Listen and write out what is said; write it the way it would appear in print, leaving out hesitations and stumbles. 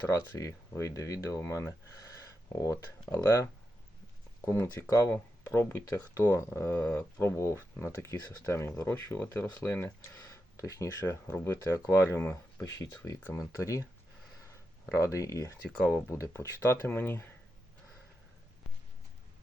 Демонстрації вийде відео у мене. От. Але кому цікаво, пробуйте, хто пробував на такій системі вирощувати рослини, точніше робити акваріуми, пишіть свої коментарі. Радий і цікаво буде почитати мені.